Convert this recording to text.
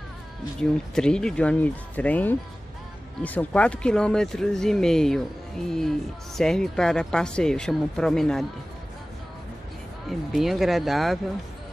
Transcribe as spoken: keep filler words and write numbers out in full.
De um trilho, de uma linha de trem. E são quatro quilômetros e meio e serve para passeio, chamam promenade. É bem agradável.